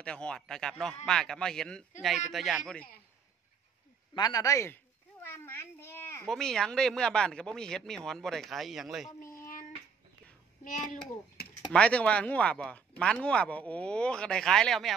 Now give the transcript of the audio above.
แต่ฮอดนะครับเนาะ มาก็มาเห็นใหญ่เป็นตาย้านพอดี มันอะไร คือว่ามันแท้ บ่มีหยังเด้ เมือบ้านก็บ่มีเห็ดมีหอน บ่ได้ขายอีหยังเลย บ่แม่น แม่ลูก หมายถึงว่างัวบ่ หมานงัวบ่ โอ้ ก็ได้ขายแล้วแม่